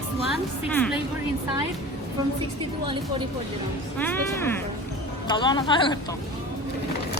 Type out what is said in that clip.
One, six flavor inside, from 62 only 44 dirhams. Special offer. 나도 하나 사야겠다.